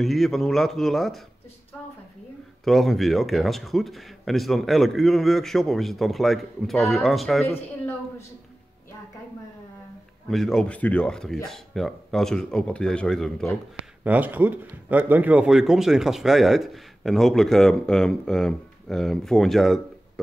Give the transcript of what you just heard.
Hier van hoe laat tot hoe laat? Tussen 12 en 4. 12 en 4, oké, hartstikke goed. En is het dan elk uur een workshop of is het dan gelijk om 12 uur aanschuiven? Een beetje inlopen, dus ja, kijk maar. Een beetje een open studio achter iets. Ja. Nou, zo'n open atelier, zo heet het ook. Nou, hartstikke goed. Nou, dankjewel voor je komst en je gastvrijheid. En hopelijk volgend jaar.